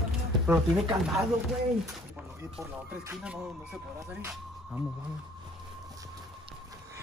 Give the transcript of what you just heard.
Pero tiene candado, güey. Y por la otra esquina no se podrá salir. Vamos, vamos.